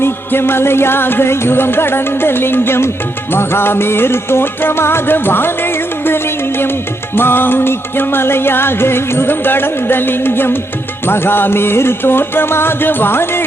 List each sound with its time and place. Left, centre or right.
0.0 s music: left